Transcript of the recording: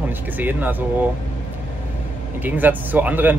Noch nicht gesehen. Also im Gegensatz zu anderen